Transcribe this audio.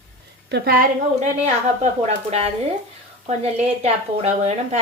இப்போ பாருங்க, உடனே அகப்பை போடக்கூடாது, கொஞ்சம் லேட்டாக போட வேணும்.